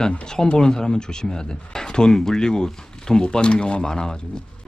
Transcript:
일단 처음 보는 사람은 조심해야 돼. 돈 물리고 돈 못 받는 경우가 많아가지고.